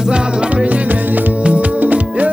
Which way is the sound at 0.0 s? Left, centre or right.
Right.